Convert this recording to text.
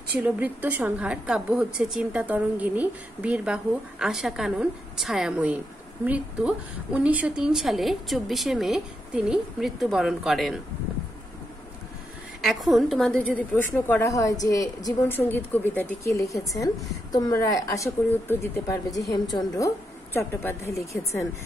ছিল বৃত্ত সংহার। কাব্য হচ্ছে চিন্তা তরঙ্গিনী, বীরবাহু, আশা কানন, ছায়াময়ী। মৃত্যু 1903 সালে 24শে মে তিনি মৃত্যুবরণ করেন। এখন তোমাদের যদি প্রশ্ন করা হয় যে জীবন সঙ্গীত কবিতাটি কে লিখেছেন, তোমরা আশা করি উত্তর দিতে পারবে যে হেমচন্দ্র চট্টোপাধ্যায় লিখেছেন।